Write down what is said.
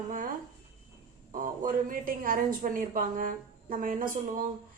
நம்ம ஒரு meeting arrange பண்ணியிருப்பாங்க. நம்ம என்ன சொல்லுவோம்?